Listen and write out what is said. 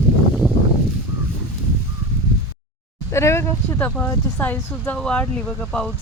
तर हे बघा, सीताफळाची साईज सुद्धा वाढली बघा पाऊस.